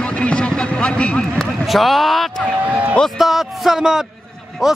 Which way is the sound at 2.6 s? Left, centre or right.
Right.